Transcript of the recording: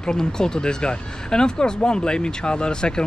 Problem call to this guy. And of course, one blame each other, second